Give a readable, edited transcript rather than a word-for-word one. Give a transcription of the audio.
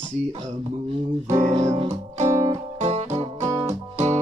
See a movie.